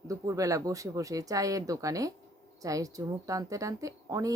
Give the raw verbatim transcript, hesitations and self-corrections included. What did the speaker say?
দুপুরবেলা বসে বসে চায়ের দোকানে চায়ের চুমুক টানতে টানতে অনেক।